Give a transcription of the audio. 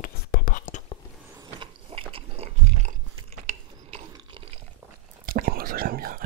Trouve pas partout. Et moi ça j'aime bien.